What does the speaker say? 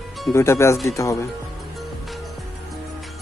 দুইটা প্যাচ দিতে হবে।